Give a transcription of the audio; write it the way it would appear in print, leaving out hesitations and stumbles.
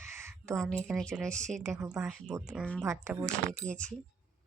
তো আমি এখানে চলে এসেছি, দেখো ভাতটা বসিয়ে দিয়েছি।